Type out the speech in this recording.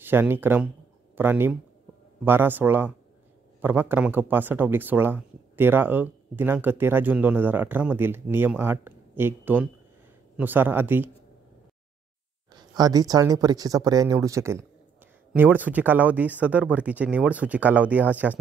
शानिक्रम प्रानिम 12-16, प्रभाग क्रमांक 65/16 13 अ, दिनांक 13 जून 2018मधील नियम 8(1)(2) नुसार आधी चाळणी परीक्षेचा पर्याय निवडू शकेल. निवड सूची कालावधी. सदर भरतीचे निवड सूची कालावधी हा शासना.